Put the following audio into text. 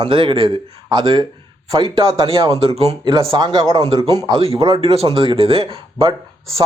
வந்ததே கிடையாது. அது ஃபைட்டாக தனியாக வந்திருக்கும், இல்லை சாங்காக கூட வந்திருக்கும். அது இவ்வளோ டியூரேஷன் வந்தது கிடையாது. பட்.